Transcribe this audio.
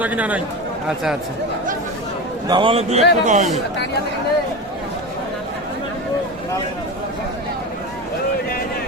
কিনা নাই। আচ্ছা আচ্ছা। দালালে দুই এক কথা হবে।